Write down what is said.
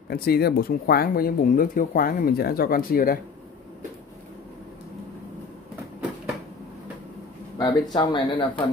Canxi là bổ sung khoáng với những vùng nước thiếu khoáng thì mình sẽ cho canxi vào đây. Và bên trong này đây là phần.